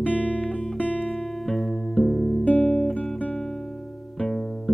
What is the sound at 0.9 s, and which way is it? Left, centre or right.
Music, centre.